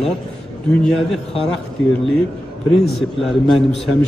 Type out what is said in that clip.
Dünyəvi xarakterli prinsipləri mənimsəmişlər.